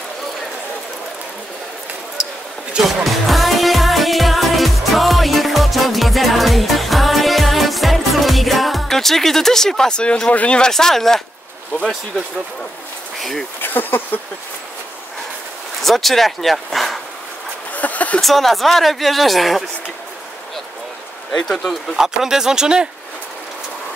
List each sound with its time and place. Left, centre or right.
2.8 s music: centre
10.3 s speech: left
10.6 s speech: centre
13.2 s speech: centre
13.6 s speech: left
15.8 s speech: centre
17.7 s a sound: left
18.2 s speech: centre
21.3 s speech: centre
21.9 s speech: centre